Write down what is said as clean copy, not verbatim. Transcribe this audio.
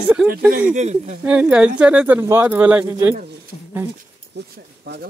ऐसा नहीं तो बहुत बोला कि।